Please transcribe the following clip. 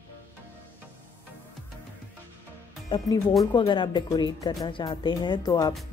अपनी वॉल को अगर आप डेकोरेट करना चाहते हैं तो आप